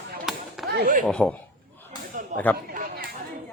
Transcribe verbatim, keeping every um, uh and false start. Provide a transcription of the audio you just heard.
โอ้โห นะครับ